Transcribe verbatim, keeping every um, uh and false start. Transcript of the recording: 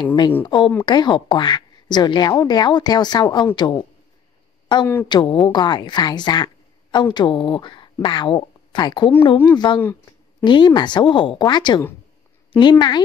Mình ôm cái hộp quà rồi léo đéo theo sau ông chủ. Ông chủ gọi phải dạ, ông chủ bảo phải khúm núm vâng, nghĩ mà xấu hổ quá chừng. Nghĩ mãi.